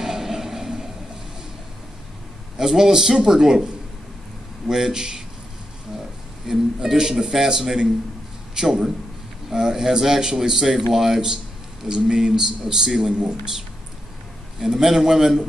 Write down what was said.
As well as superglue, which, in addition to fascinating children, has actually saved lives as a means of sealing wounds. And the men and women